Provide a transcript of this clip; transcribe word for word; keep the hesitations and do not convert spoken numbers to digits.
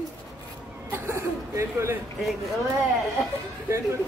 एक।